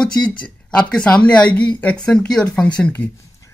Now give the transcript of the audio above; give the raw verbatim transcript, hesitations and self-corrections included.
चीज आपके सामने आएगी, एक्शन की और फंक्शन की।